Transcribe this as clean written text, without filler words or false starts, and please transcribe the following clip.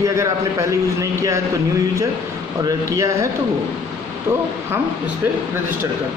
अगर आपने पहले यूज़ नहीं किया है तो न्यू यूजर, और किया है तो वो, तो हम इस पर रजिस्टर करते।